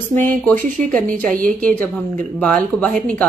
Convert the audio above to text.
उसमें कोशिश ये करनी चाहिए कि जब हम बाल को बाहर निकाल